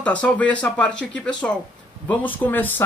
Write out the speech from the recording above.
Tá, salvei essa parte aqui, pessoal. Vamos começar.